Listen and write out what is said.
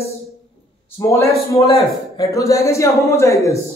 Small f small f, heterozygous या homozygous?